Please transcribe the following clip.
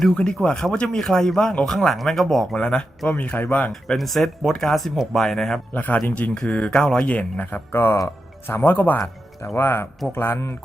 ดูกันดีกว่าครับว่าจะมีใครบ้างโอ้ข้างหลังแม่งก็บอกหมดแล้วนะว่ามีใครบ้างเป็นเซตโปสการ์ด16 ใบนะครับ ราคาจริงๆคือ 900 เยนนะครับก็ 300 กว่าบาท แต่ว่าพวกร้าน